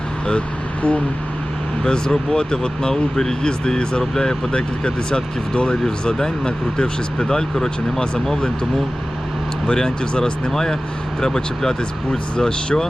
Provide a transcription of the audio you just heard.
Кум без роботи, от на Uber їздить і заробляє по декілька десятків доларів за день, накрутившись педаль. Коротше, нема замовлень, тому варіантів зараз немає. Треба чіплятись будь-за що.